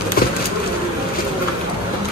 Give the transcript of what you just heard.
(no speech)